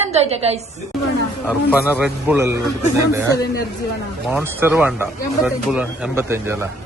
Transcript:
Arfana red bull അല്ലേ എടുക്കുന്നതിന്റെ? Monster വേണ്ട, red bull 85 അല്ലേ?